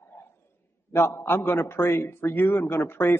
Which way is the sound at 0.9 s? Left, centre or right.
Left.